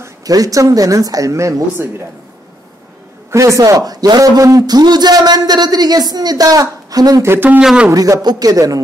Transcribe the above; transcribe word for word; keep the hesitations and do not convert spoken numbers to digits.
결정되는 삶의 모습이라는 거예요. 그래서 여러분 부자 만들어 드리겠습니다 하는 대통령을 우리가 뽑게 되는